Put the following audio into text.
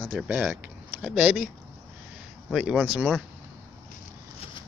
They're back. Hi, baby. Wait, you want some more?